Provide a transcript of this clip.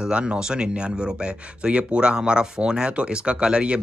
999 रुपये। तो ये पूरा हमारा फ़ोन है। तो इसका कलर ये।